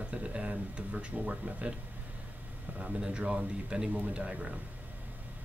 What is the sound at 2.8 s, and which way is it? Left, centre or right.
Speech, right.